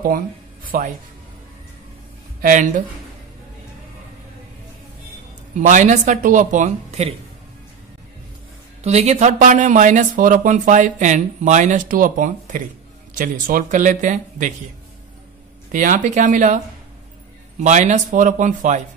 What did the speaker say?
Upon 5 and minus का 2 upon 3। तो देखिए थर्ड पार्ट में -4 upon 5 and -2 upon 3। चलिए सॉल्व कर लेते हैं। देखिए तो यहाँ पे क्या मिला, -4 अपॉन 5।